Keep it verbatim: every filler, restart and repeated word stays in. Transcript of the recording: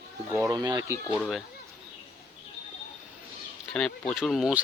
গরমে আর কি করবে। এখানে প্রচুর মোষ।